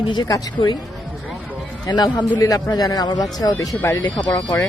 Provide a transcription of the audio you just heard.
নিজে কাজ করি। আলহামদুলিল্লাহ, আপনারা জানেন আমার বাচ্চাও দেশের বাইরে লেখাপড়া করে।